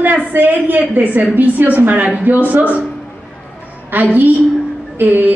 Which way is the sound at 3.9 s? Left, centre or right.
Right.